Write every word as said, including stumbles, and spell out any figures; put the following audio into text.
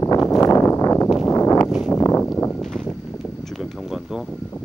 주변 경관도.